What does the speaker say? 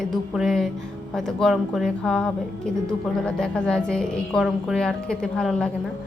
দুপুরে হয়তো গরম করে খাওয়া হবে, কিন্তু দুপুরবেলা দেখা যায় যে এই গরম করে আর খেতে ভালো লাগে না।